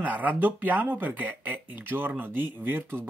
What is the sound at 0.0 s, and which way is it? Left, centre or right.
Speech, right.